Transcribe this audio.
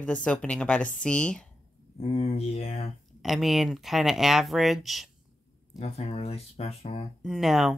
This opening about a C. Yeah. I mean, kind of average. Nothing really special. No.